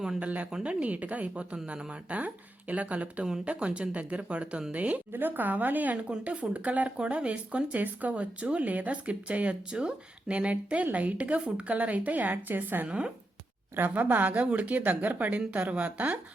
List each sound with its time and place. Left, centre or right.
0.2 s speech: right